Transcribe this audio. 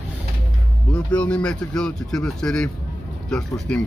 Bloomfield, New Mexico, to Tuba City, just for steam.